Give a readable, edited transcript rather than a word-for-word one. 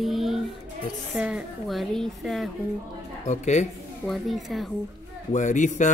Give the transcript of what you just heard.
ورثه. Okay. ورثه. ورثه.